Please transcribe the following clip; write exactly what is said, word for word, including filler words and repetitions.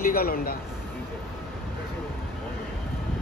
का लौंडा।